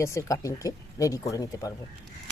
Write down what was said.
কাটিংকে ready করে নিতে পারবো।